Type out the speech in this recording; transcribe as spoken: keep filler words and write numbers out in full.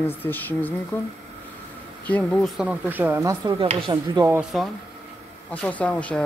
Teshishingiz mumkin. Keyin bu stanokda o'sha настройка qilish ham juda oson. Asosan o'sha.